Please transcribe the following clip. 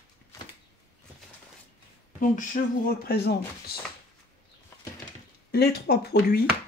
Donc je vous représente les trois produits.